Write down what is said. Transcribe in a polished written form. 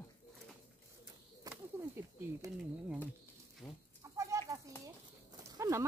มันคือมันติดตีเป็นหนึ่งอหย่าง เอาพ่อยอดละสี มันน่ะ